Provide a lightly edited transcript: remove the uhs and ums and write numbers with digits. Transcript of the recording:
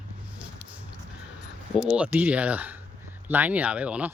အိုးအသီးတွေကတော့လိုင်းနေတာပဲပေါ့နော်။